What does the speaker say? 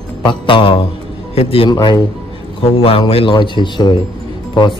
ปลั๊กต่อ HDMI เขาวางไว้ลอยเฉยๆ พอ